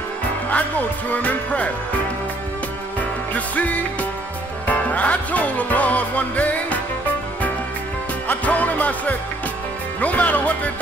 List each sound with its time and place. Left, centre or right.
0.5 s music: centre
3.0 s music: centre
8.3 s music: centre